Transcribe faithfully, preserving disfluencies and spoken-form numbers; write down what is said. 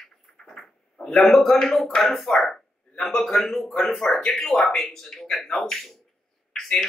લંબઘનનું ઘનફળ, લંબઘનનું ઘનફળ કેટલું આપેલું છે? તો કે નવસો.